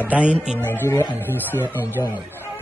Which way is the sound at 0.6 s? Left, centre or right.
Left.